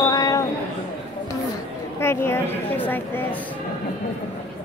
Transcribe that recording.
While. Right here, just like this.